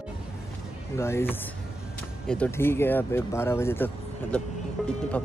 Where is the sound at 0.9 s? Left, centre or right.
Centre.